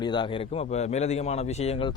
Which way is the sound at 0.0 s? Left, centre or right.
Centre.